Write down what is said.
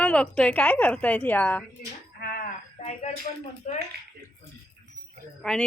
बघतोय काय करतायत या. हा, टायगर पण म्हणतोय. आणि.